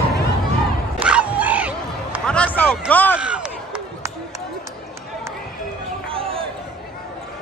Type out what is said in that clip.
Man, that's so garbage.